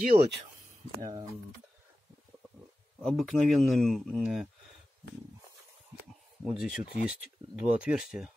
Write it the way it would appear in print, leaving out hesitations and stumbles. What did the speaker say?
Делать обыкновенным, вот здесь вот есть два отверстия.